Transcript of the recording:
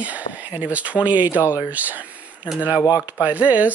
And it was $28. And then I walked by this.